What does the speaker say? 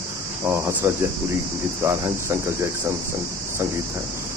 और हसरत जयपुरी गीतकार हैं, शंकर जयकिशन संगीत है।